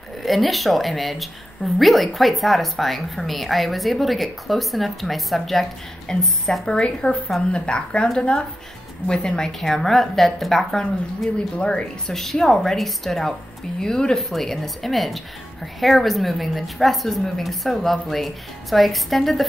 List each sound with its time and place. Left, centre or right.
0.2 s a woman's voice: centre
11.3 s speech: centre
12.1 s a woman's voice: centre